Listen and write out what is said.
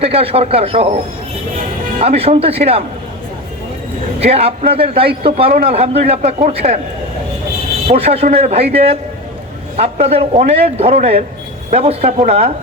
সরকার সহ আমি শুনতেছিলাম যে আপনাদের দায়িত্ব পালন আলহামদুলিল্লাহ আপনারা করছেন। প্রশাসনের ভাইদের আপনাদের অনেক ধরনের ব্যবস্থাপনা।